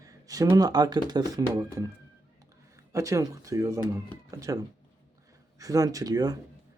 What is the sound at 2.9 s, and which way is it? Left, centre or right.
Speech, centre.